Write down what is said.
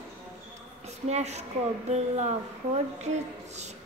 Smješko Blahodžić.